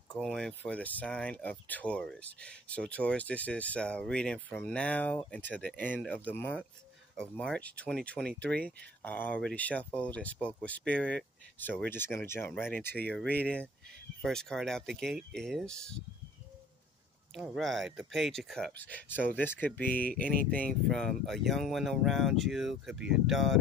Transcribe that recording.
Going for the sign of Taurus. So Taurus, this is reading from now until the end of the month of March 2023. I already shuffled and spoke with spirit, so we're just going to jump right into your reading. First card out the gate is, all right, the Page of Cups. So this could be anything from a young one around you, could be a daughter.